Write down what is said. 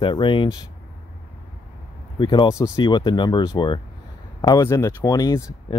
That range. We could also see what the numbers were. I was in the 20s.